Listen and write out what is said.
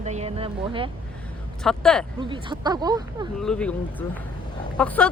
근데 얘는 뭐해? 잤대. 루비 잤다고? 루비 공주. 박사.